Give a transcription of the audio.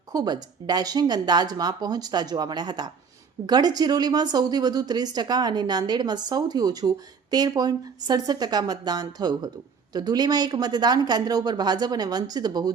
ખૂબ જ ડેશિંગ અંદાજમાં પહોંચતા જોવા મળ્યા હતા. ગઢચિરોલીમાં સૌથી વધુ 30% અને નાંદેડમાં સૌથી ઓછું 13.67% મતદાન થયું હતું. તો ધુલેમાં એક મતદાન કેન્દ્ર ઉપર ભાજપ અને વંચિત બહુ